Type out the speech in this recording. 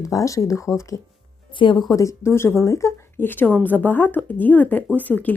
Вашої духовки. Ця виходить дуже велика, якщо вам забагато, ділите усю кількість.